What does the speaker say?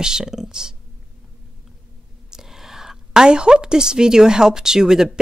Questions. I hope this video helped you with a